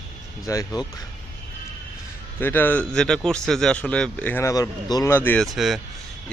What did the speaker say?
যাই হোক, তো এটা যেটা করছে যে আসলে এখানে আবার দোলনা দিয়েছে।